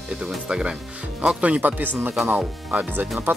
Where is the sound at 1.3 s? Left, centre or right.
Right.